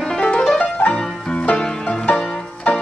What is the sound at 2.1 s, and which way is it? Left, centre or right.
Music, left.